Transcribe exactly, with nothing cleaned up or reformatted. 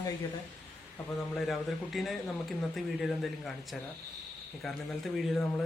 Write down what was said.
കഴിക്കട്ടെ. അപ്പോൾ നമ്മൾ രാവിലെ കുട്ടീനെ നമുക്ക് ഇന്നത്തെ വീഡിയോയിൽ എന്തായാലും കാണിച്ചു തരാം. കാരണം ഇന്നലത്തെ വീഡിയോയിൽ നമ്മൾ.